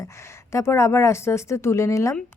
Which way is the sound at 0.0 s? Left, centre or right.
Left.